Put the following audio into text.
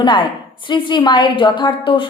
শ্রী শ্রী মায়ের যথার্থ।